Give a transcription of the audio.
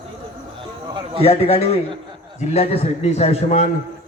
या ठिकाणी जिल्ह्याचे सरचिटणीस आयुष्यमान.